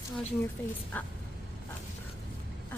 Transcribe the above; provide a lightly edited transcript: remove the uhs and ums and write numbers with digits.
Massaging your face up, up, up.